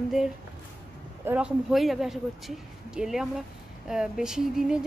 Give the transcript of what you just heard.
আমাদের এরকম হয়ে যাবে আশা করছি। গেলে আমরা বেশি দিনে।